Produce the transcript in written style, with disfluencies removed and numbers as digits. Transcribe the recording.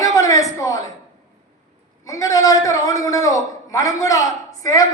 మనం వేసుకోవాలి. ముంగట ఎలా అయితే రౌండ్గా ఉన్నదో మనం కూడా సేమ్.